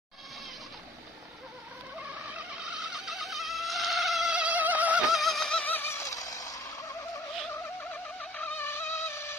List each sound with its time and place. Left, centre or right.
2.0 s vehicle: centre
2.8 s mosquito: centre
4.3 s mosquito: centre
5.1 s a sound: centre
5.6 s a sound: left
6.0 s turkey: left
8.2 s music: left
8.5 s music: left